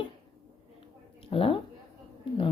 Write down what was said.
అలా.